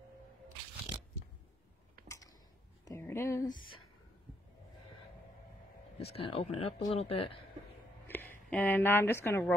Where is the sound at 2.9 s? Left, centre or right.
Centre.